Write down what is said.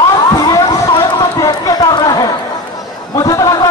धीरेन्द्र सोए को तो देख के डर रहे हैं। मुझे तो लग रहा।